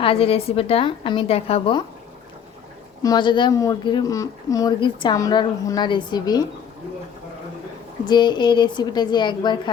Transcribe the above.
আজ রেসিপিটা আমি দেখাবো মজাদার মুরগির চামড়ার ভুনা রেসিপি। যে এই রেসিপিটা যে একবার।